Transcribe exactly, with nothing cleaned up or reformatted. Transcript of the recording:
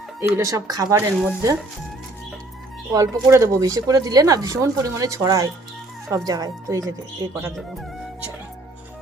এগুলো সব খাবারের মধ্যে অল্প করে দেবো, বেশি করে দিলে না ভীষণ পরিমাণে ছড়ায় সব জায়গায়। তো এই জায়গায় এই কটা দেবো, চলো।